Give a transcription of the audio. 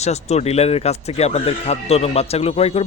বিশ্বস্ত ডিলারের কাছ থেকে আপনাদের খাদ্য এবং বাচ্চাগুলো ক্রয় করবেন।